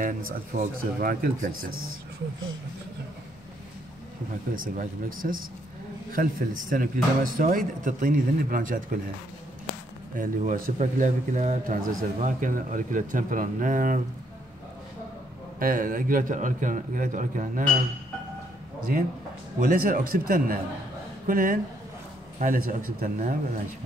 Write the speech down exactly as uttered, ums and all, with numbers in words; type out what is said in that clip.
نصعد فوق cervical plexus. شوف هاي كلها cervical plexus. خلف ال sternocleidomastoid تعطيني ذني ال branch ات كلها، اللي هو supraclavicular، transverse cervical، auriculotemporal nerve، greater auricular nerve، زين، و lesser occipital nerve. كلهن هاي lesser occipital nerve.